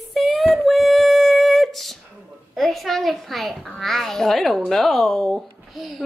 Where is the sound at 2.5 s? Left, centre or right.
Centre.